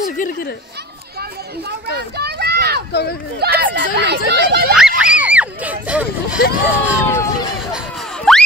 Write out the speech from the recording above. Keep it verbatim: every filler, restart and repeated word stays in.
Get it, get it. Go round, go round! Go, go, go. Go, go, go, go, go, go.